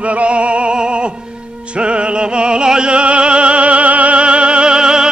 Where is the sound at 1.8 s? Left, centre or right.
Right.